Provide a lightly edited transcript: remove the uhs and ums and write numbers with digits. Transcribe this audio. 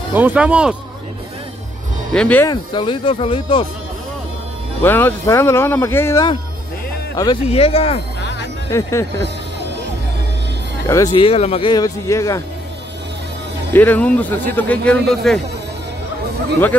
¿Cómo estamos? Bien, bien. Saluditos, saluditos. Buenas noches, esperando la banda Maguey, ¿verdad? A ver si llega. A ver si llega la Maguey, a ver si llega. Miren un dulcecito, ¿qué quiere un dulce?